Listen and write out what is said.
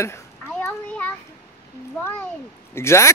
I only have one. Exactly.